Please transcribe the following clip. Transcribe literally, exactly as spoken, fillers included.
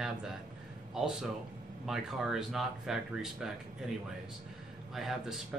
Have that. Also, my car is not factory spec anyways. I have the spec.